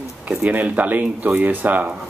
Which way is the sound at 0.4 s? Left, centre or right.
Right.